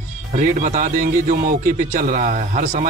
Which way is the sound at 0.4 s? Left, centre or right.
Right.